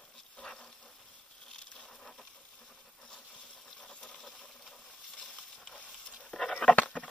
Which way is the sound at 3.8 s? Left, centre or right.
Left.